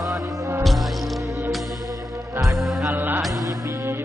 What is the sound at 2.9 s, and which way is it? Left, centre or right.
Music, right.